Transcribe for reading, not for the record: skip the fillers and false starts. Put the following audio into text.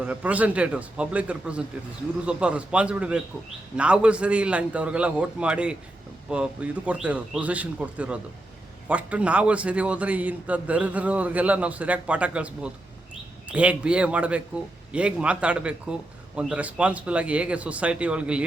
Representatives, public representatives, ಇವರು ಸ್ವಲ್ಪ responsibility ಬೇಕು. ನಾವುಗಳು ಸರಿ ಇಲ್ಲ, ಇಂಥವ್ರಿಗೆಲ್ಲ ವೋಟ್ ಮಾಡಿ ಇದು ಕೊಡ್ತಿರೋದು, ಪೊಸಿಷನ್ ಕೊಡ್ತಿರೋದು. ಫಸ್ಟ್ ನಾವುಗಳು ಸರಿ ಹೋದರೆ ಇಂಥ ದರಿದ್ರವ್ರಿಗೆಲ್ಲ ನಾವು ಸರಿಯಾಗಿ ಪಾಠ ಕಲಿಸ್ಬೋದು. ಹೇಗೆ ಬಿಹೇವ್ ಮಾಡಬೇಕು, ಹೇಗೆ ಮಾತಾಡಬೇಕು, ಒಂದು ರೆಸ್ಪಾನ್ಸಿಬಲ್ ಆಗಿ ಹೇಗೆ ಸೊಸೈಟಿ ಒಳಗೆ.